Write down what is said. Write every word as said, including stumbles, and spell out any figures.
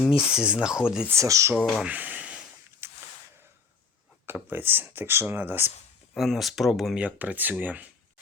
Місці знаходиться, що капець. Так що треба. А ну, спробуємо, як працює.